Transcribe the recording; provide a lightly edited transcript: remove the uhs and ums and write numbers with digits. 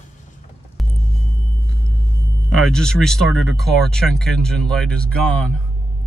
All right, just restarted the car. Check engine light is gone.